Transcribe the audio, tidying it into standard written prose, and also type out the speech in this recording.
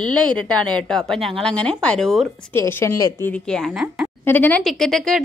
ഇരുട്ടാണ് കേട്ടോ. അപ്പം ഞങ്ങളങ്ങനെ പരവൂർ സ്റ്റേഷനിലെത്തിയിരിക്കുകയാണ്. നിരഞ്ജനൻ ടിക്കറ്റൊക്കെ.